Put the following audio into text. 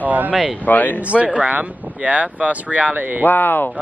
Oh, mate. Right. Instagram, yeah, versus reality. Wow.